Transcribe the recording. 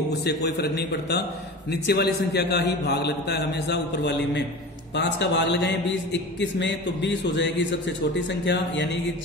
उससे कोई फर्क नहीं पड़ता, नीचे वाली संख्या का ही भाग लगता है हमेशा ऊपर वाली में। 5 का भाग लगाएं 20 21 में तो 20 हो जाएगी सबसे छोटी संख्या, यानी कि।